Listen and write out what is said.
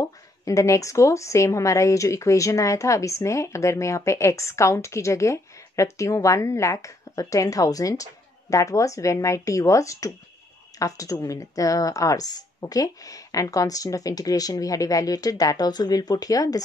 In the next go same हमारा ये जो इक्वेशन आया था, अब इसमें अगर मैं यहाँ पे x count की जगह रखती हूँ 1,10,000, that was when my t was 2 after 2 minutes hours. Okay, and constant of integration we had evaluated, that also we'll put here. This.